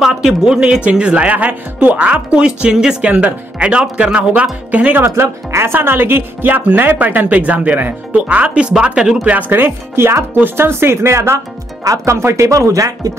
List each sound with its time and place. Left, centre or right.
0.0 s speech: centre; by 5.0 s right
5.0 s speech: right; by 9.3 s centre
9.3 s speech: right
11.8 s speech: right